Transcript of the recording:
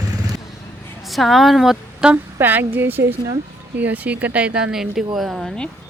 సామాన్ మొత్తం ప్యాక్ చేసేసినాం. ఇక చీకటి అవుతుంది, ఇంటికి పోదామని.